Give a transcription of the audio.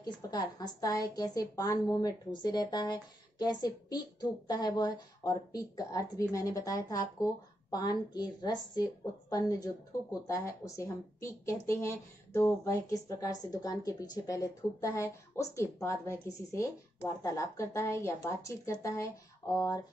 किस प्रकार हंसता है, कैसे पान मुंह में ठूसे रहता है, कैसे पीक थूकता है वह। और पीक का अर्थ भी मैंने बताया था आपको, पान के रस से उत्पन्न जो थूक होता है उसे हम पीक कहते हैं। तो वह किस प्रकार से दुकान के पीछे पहले थूकता है, उसके बाद वह किसी से वार्तालाप करता है या बातचीत करता है। और।